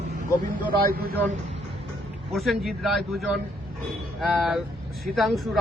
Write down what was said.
গোবিন্দ রায় দুজন, প্রসেনজিৎ রায় দুজন, শীতাংশু।